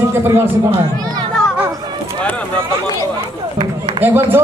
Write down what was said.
के परिवार से कौन आया? एक बार।